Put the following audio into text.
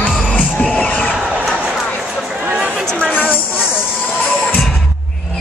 What happened to my Marley car?